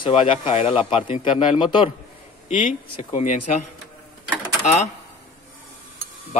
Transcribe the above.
Se vaya a caer a la parte interna del motor y se comienza a